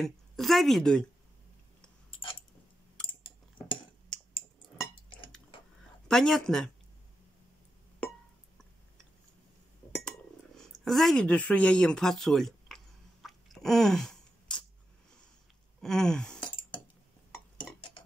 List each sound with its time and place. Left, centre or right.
0.0 s a woman's voice: centre
6.0 s speech: centre
10.6 s a sound: centre
15.8 s speech: centre